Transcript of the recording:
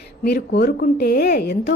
మీరు కోరుకుంటే ఎంతో.